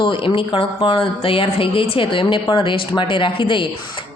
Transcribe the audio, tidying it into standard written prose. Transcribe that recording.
તો એમની કણક પણ તૈયાર થઈ ગઈ છે, તો એમને પણ રેસ્ટ માટે રાખી દઈએ.